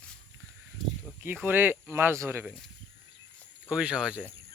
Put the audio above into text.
তো কী করে মাছ ধরবেন? খুবই সহজে।